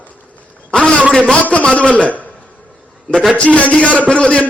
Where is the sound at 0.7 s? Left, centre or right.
Left.